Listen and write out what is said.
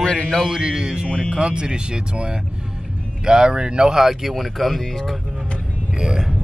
Already know what it is when it comes to this shit, twin. Y'all already know how I get when it comes to these. Yeah.